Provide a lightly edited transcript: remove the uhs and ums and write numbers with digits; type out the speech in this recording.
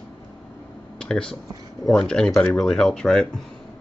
I guess orange anybody really helps, right?